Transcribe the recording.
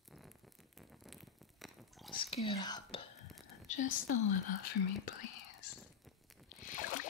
Scoot up just a little for me, please.